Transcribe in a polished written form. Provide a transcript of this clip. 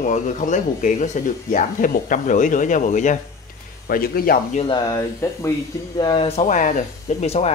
Mọi người không lấy phụ kiện nó sẽ được giảm thêm 150 nữa nha mọi người nha. Và những cái dòng như là Redmi 9 6A này, Redmi 6A.